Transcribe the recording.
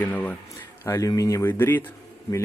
Алюмінієвий дріт.